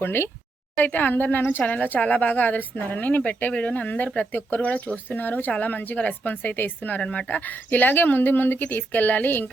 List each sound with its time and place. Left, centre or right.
0.0 s speech: left
0.8 s speech: left